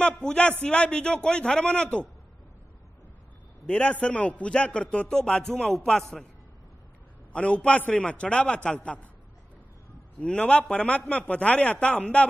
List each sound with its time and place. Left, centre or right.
0.2 s a man's voice: centre
3.6 s a man's voice: centre
7.3 s a man's voice: centre
10.2 s a man's voice: centre